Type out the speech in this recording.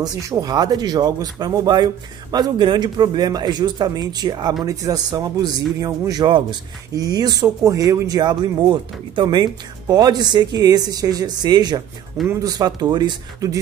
Lança enxurrada de jogos para mobile, mas o grande problema é justamente a monetização abusiva em alguns jogos, e isso ocorreu em Diablo Immortal, e também pode ser que esse seja um dos fatores do